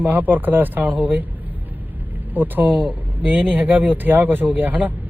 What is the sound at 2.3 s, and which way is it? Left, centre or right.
Speech, right.